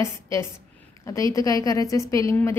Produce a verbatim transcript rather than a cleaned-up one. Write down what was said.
S S. आता इथं काय करायचं? स्पेलिंगमध्ये.